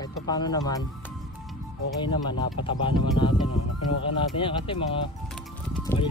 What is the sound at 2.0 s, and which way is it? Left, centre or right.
Speech, centre.